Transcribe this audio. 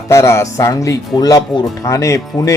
Satara, Sangli, Kolhapur, Thane, Pune.